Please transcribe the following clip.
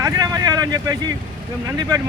రాజీనామా చేయాలని చెప్పేసి మేము నందిపేట.